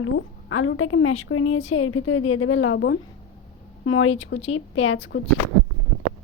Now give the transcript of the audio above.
আলুটাকে ম্যাশ করে নিয়েছে, এর ভিতরে দিয়ে দেবে লবণ, মরিচ কুচি, পেঁয়াজ কুচি।